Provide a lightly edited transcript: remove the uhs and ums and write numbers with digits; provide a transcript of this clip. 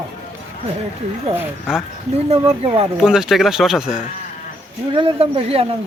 কি কয়? হ্যাঁ। 2 নম্বর কে বারো। 50 টাকা গ্লাস রস আছে। বুঝলে দাম বেশি আনাম।